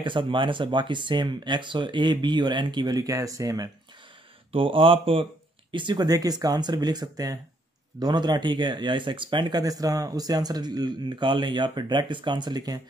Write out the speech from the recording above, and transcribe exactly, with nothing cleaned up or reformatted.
के साथ माइनस है, बाकी same x, A, B और एन की वैल्यू क्या है? सेम है। तो आप इसी को देख के इसका आंसर भी लिख सकते हैं, दोनों तरह ठीक है। या इसे एक्सपेंड कर दें इस तरह, उससे आंसर निकाल लें, या फिर डायरेक्ट इसका आंसर लिखें।